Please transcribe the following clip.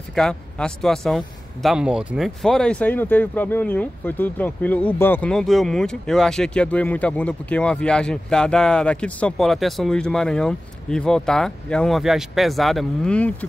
Ficar a situação da moto, né? Fora isso aí, não teve problema nenhum, foi tudo tranquilo. O banco não doeu muito, eu achei que ia doer muito a bunda, porque é uma viagem daqui de São Paulo até São Luís do Maranhão e voltar, é uma viagem pesada, muito.